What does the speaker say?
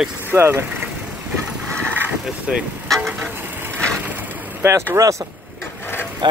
Southern. Let's see. Pastor Russell.